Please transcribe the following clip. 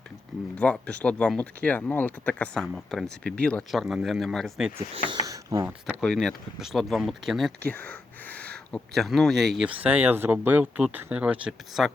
Пішло два мотки, ну, але це така сама, в принципі, біла, чорна, нема різниці. От, з такою ниткою. Пішло два мотки нитки. Обтягнув я її, все я зробив тут. Коротше, підсак.